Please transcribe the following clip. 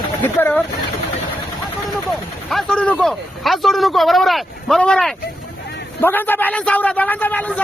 किती? हात सोडू नको, हात सोडू नको, हात सोडू नको. बरोबर आहे, बरोबर आहे. दोघांचा बॅलन्स आवरा, दोघांचा बॅलन्स.